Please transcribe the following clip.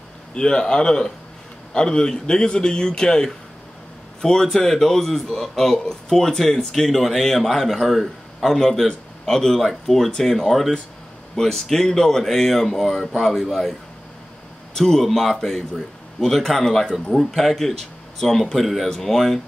Yeah, out of the niggas in the UK, 410, those is 410 Skengdo and AM. I haven't heard. I don't know if there's other like 410 artists, but Skengdo and AM are probably like two of my favorite. Well, they're kind of like a group package, so I'm gonna put it as one.